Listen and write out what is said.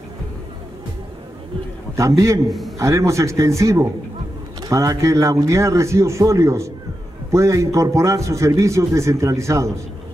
También haremos extensivo para que la unidad de residuos sólidos pueda incorporar sus servicios descentralizados.